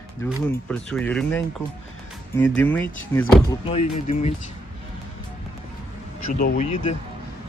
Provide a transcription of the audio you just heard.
Двигун працює рівненько, не димить, ні з вихлопної не димить. Чудово їде.